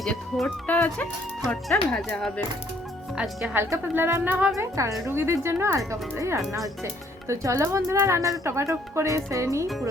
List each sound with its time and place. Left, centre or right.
0.0 s speech: centre
0.7 s speech: centre
1.7 s speech: centre
3.6 s speech: right
4.5 s a woman's voice: right